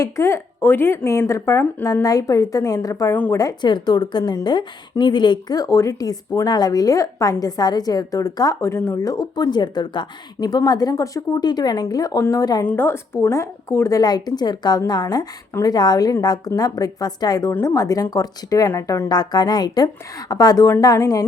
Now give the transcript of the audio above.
ഇതിലേക്ക് ഒരു നേന്ത്രപ്പഴം, നന്നായി പഴുത്ത നേന്ത്രപ്പഴവും കൂടെ ചേർത്ത് കൊടുക്കുന്നുണ്ട്. ഇനി ഇതിലേക്ക് 1 ടീസ്പൂൺ അളവിൽ പഞ്ചസാര ചേർത്ത് കൊടുക്കുക. ഒരു നുള്ളു ഉപ്പും ചേർത്ത് കൊടുക്കുക. ഇനിയിപ്പോൾ മധുരം കുറച്ച് കൂട്ടിയിട്ട് വേണമെങ്കിൽ ഒന്നോ രണ്ടോ സ്പൂണ് കൂടുതലായിട്ടും ചേർക്കാവുന്നതാണ്. നമ്മൾ രാവിലെ ഉണ്ടാക്കുന്ന ബ്രേക്ക്ഫാസ്റ്റ് ആയതുകൊണ്ട് മധുരം കുറച്ചിട്ട് വേണം കേട്ടോ ഉണ്ടാക്കാനായിട്ട്. അപ്പോൾ അതുകൊണ്ടാണ് ഞാൻ